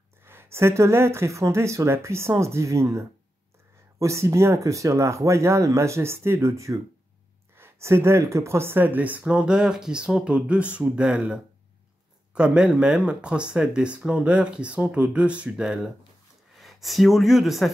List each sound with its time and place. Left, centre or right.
0.2 s speech: right
9.2 s speech: centre